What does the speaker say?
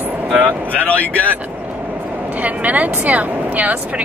Is that all you got? 10 minutes? Yeah. Yeah, it was pretty